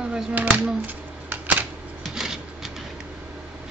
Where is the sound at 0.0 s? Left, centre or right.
Centre.